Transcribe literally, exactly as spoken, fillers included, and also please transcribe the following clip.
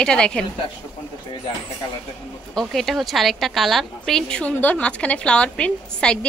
এটা দেখেন, ওকে, এটা হচ্ছে আরেকটা কালার, প্রিন্ট সুন্দর, মাঝখানে flower print, side দিয়ে।